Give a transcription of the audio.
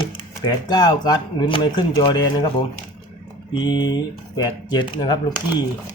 89การ์ดลุ้นไมเคิลจอร์แดนนะครับผม ปี 87นะครับ rookie